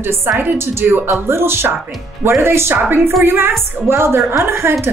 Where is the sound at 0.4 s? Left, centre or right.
Right.